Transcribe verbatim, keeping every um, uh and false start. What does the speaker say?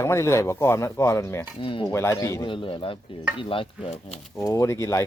มาเรื่อยๆบ่ก่อนมันก่อนมันแม่ปลูกไว้หลายปีนี่ เรื่อยๆหลายปีกินหลายเครือแฮะ โอ้ได้กินหลาย